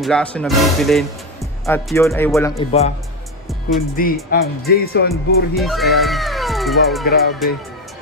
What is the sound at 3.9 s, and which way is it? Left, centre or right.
Speech, left.